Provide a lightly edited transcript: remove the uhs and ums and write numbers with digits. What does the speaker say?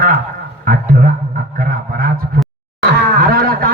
18-11 बराच. अरे.